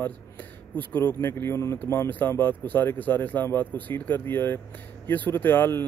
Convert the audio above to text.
उसको रोकने के लिए उन्होंने तमाम इस्लामाबाद को, सारे के सारे इस्लामाबाद को सील कर दिया है। ये सूरत हाल।